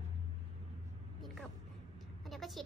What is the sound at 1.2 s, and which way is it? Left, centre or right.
A woman's voice, centre.